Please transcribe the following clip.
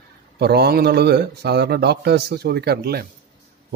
അപ്പോൾ റോങ് എന്നുള്ളത് സാധാരണ ഡോക്ടേഴ്സ് ചോദിക്കാറുണ്ടല്ലേ?